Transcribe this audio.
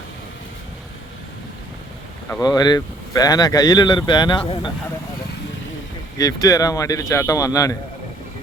അപ്പോൾ ഒരു പേന, കയ്യിലുള്ളൊരു പേന ഗിഫ്റ്റ് തരാൻ വേണ്ടിയിട്ട് ചേട്ടൻ വന്നാണ്.